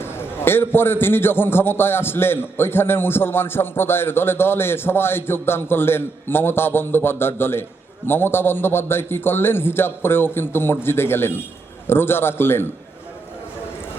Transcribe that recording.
এরপরে তিনি যখন ক্ষমতায় আসলেন, ওইখানের মুসলমান সম্প্রদায়ের দলে দলে সবাই যোগদান করলেন মমতা বন্দ্যোপাধ্যায়ের দলে। মমতা বন্দ্যোপাধ্যায় কি করলেন? হিজাব পরেও কিন্তু মসজিদে গেলেন, রোজা রাখলেন।